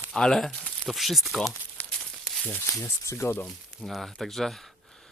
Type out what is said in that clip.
Ale to wszystko, wiesz, jest przygodą. Także.